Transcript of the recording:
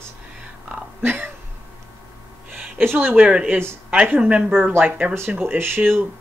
It's really weird. Is I can remember like every single issue.